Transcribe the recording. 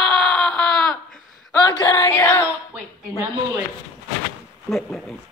I'm gonna get. Wait, in that moment. Wait, wait, wait.